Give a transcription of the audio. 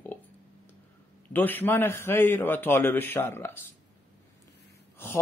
گفت. دشمن خیر و طالب شر است.